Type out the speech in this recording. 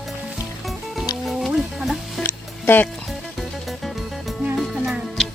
โอ้ยเอานะ แตก งามขนาด